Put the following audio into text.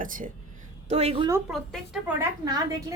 আছে। তো এগুলো প্রত্যেকটা প্রোডাক্ট না দেখলে।